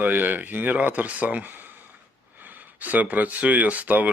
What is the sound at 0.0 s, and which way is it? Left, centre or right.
Speech, right.